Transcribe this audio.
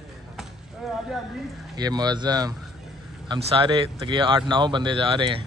ये मुअज़्ज़म, हम सारे तकरीबन 8-9 बंदे जा रहे हैं।